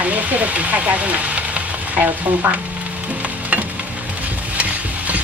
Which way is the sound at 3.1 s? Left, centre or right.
Right.